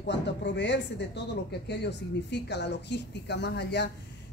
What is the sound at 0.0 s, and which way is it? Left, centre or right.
Speech, left.